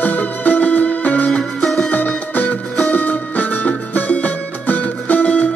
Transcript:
(no speech)